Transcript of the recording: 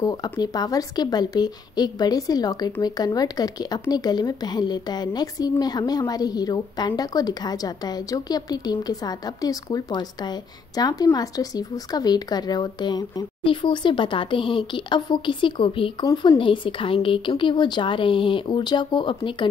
को अपने पावर्स के बल पे एक बड़े से लॉकेट में कन्वर्ट करके अपने गले में पहन लेता है। नेक्स्ट सीन में हमें हमारे हीरो पैंडा को दिखाया जाता है जो कि अपनी टीम के साथ अपने स्कूल पहुंचता है, जहां पे मास्टर सीफू उसका वेट कर रहे होते हैं। सीफू उसे बताते हैं कि अब वो किसी को भी कुंफू नहीं सिखाएंगे क्योंकि वो जा रहे हैं ऊर्जा को अपने।